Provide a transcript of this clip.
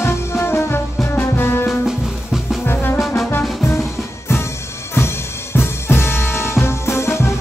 (no speech)